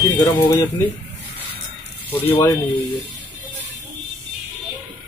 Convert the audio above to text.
Machine गर्म हो गई अपनी और ये वाली नहीं हुई है।